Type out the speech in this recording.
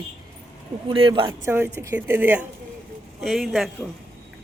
কুকুরের বাচ্চা হয়েছে, খেতে দেয়া। এই দেখো।